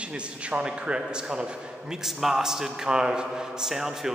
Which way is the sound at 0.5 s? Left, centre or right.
Centre.